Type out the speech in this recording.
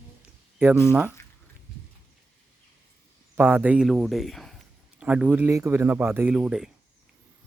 എന്ന പാതയിലൂടെ, അടൂരിലേക്ക് വരുന്ന പാതയിലൂടെ.